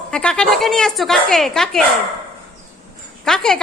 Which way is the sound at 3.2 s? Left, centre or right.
Centre.